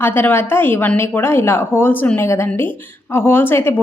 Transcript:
ఆ తర్వాత ఇవన్నీ కూడా ఇలా హోల్స్ ఉన్నాయి కదండి, ఆ హోల్స్ అయితే.